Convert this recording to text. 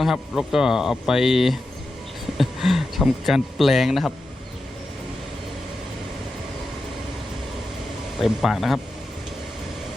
นะครับ แล้วก็เอาไป ทำการแปลงนะครับ เต็มปากนะครับ